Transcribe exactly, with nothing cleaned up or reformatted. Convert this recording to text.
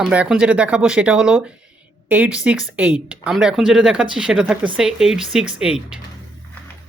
আমরা এখন যেটা দেখাবো সেটা হলো eight six eight. আমরা এখন যেটা দেখাচ্ছি সেটা থাকতেছে eight six eight.